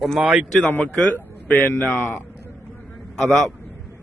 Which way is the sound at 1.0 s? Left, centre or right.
Left.